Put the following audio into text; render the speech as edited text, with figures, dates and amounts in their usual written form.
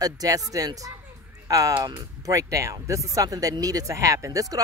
A destined breakdown. This is something that needed to happen. This could